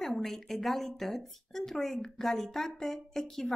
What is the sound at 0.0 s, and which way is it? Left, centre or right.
A woman's voice, centre.